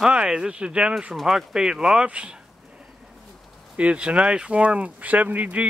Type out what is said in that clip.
Hi, this is Dennis from Hawkbait Lofts. It's a nice warm 70